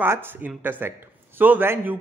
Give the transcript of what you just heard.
Paths intersect. So when